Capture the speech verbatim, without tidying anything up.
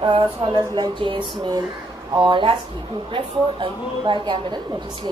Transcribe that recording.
Uh, scholars like J S. Mill or Laski, who preferred a bicameral legislature.